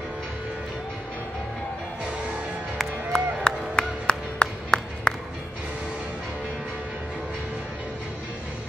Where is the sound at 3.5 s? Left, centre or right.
Centre.